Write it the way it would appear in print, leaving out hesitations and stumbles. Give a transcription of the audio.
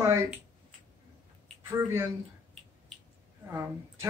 My Peruvian.